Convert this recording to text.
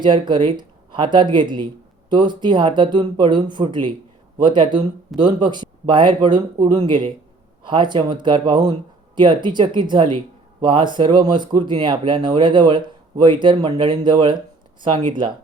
विचार करीत हातात घेतली. तोच ती हातातून पडून फुटली व त्यातून दोन पक्षी बाहेर पडून उडून गेले. हा चमत्कार पाहून ती अतिचकित झाली व हा सर्व मजकूर तिने आपल्या नवऱ्याजवळ व इतर मंडळींजवळ सांगितला.